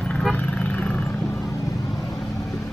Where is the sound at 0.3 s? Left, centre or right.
Left.